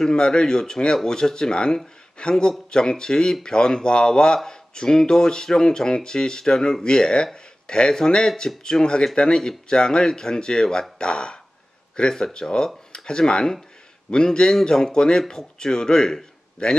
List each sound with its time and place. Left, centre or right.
0.0 s speech: left